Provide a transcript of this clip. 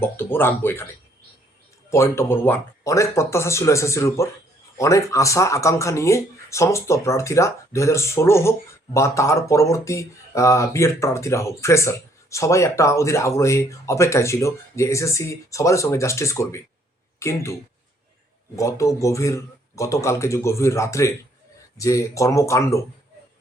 বক্তব্য রাখবো এখানে। পয়েন্ট নম্বর 1, অনেক প্রত্যাশা ছিল এসএসসির উপর, অনেক আশা আকাঙ্ক্ষা নিয়ে সমস্ত প্রার্থীরা 2016 হোক বা তার পরবর্তী বিএড প্রার্থীরা হোক, ফ্রেশার, সবাই একটা অধীর আগ্রহে অপেক্ষায় ছিল যে এসএসসি সবার সঙ্গে জাস্টিস করবে। কিন্তু গতকালকে যে গভীর রাত্রের যে কর্মকাণ্ড,